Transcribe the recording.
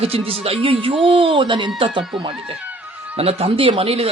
ಚಿಂತಿಸಿದ, ಅಯ್ಯಯ್ಯೋ, ನಾನು ಎಂಥ ತಪ್ಪು ಮಾಡಿದೆ, ನನ್ನ ತಂದೆಯ ಮನೆಯಲ್ಲಿ.